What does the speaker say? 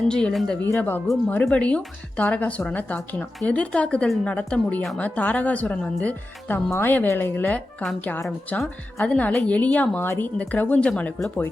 எழுந்த வீரபாகு மறுபடியும் தாரகாசுரனை தாக்கினான். எதிர்த்தாக்குதல் நடத்த முடியாம தாரகாசுரன் வந்து தம் மாய வேலைகளை காமிக்க ஆரம்பிச்சான். அதனால எலியா மாறி இந்த கிரவுஞ்ச மலைக்குள்ள போயிட்டான்.